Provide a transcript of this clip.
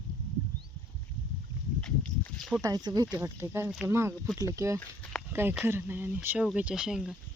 फुटायचं भीती वाटते. काय होतं, मागं फुटलं की काय खरं नाही. आणि शेवग्याच्या शेंगा.